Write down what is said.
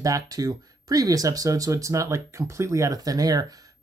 Back to previous episodes, so it's not like completely out of thin air.